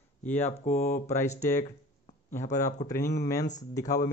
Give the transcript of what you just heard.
ये आपको price tag, यहाँ पर आपको ट्रेनिंग मेंस दिखा हुआ।